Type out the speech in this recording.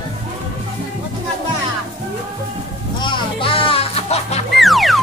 Pak. Ah, Pak.